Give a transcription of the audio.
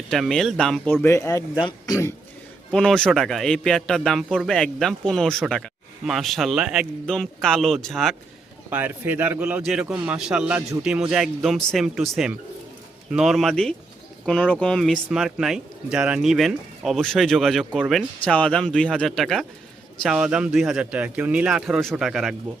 এটা মেল, দাম পড়বে একদম 1500 টাকা। এই পেয়ারটার দাম পড়বে একদম 1500 টাকা। মাশাল্লাহ, একদম কালো ঝাঁক, পায়ের ফেদারগুলোও যেরকম মাশাল্লাহ, ঝুটি মোজা একদম same to same. নর্মাদি কোনো রকম মিসমার্ক নাই। যারা নিবেন অবশ্যই যোগাযোগ করবেন। চাওয়া দাম 2000 টাকা, চাওয়া দাম 2000 টাকা, কেউ নিলে 1800 টাকা রাখবো।